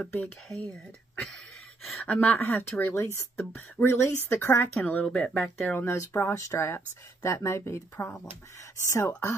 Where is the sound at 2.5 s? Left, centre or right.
Left.